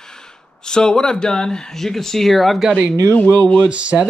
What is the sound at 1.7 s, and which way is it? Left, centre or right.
Speech, centre.